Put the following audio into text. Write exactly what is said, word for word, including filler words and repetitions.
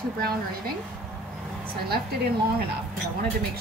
Too brown or anything. So I left it in long enough because I wanted to make